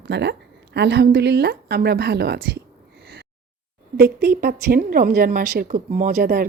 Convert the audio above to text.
আপনারা? আলহামদুলিল্লাহ, আমরা ভালো আছি। দেখতেই পাচ্ছেন রমজান মাসের খুব মজাদার।